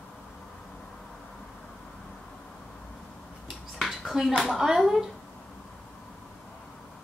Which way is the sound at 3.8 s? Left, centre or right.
Centre.